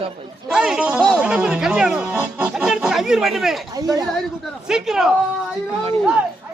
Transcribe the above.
ஏய், நடப்பது கல்யாணம். கல்யாணத்துக்கு ஐயர் வேண்டுமே. ஐயர் கூட்டுறோம். சீக்கிரம். ஐயோ.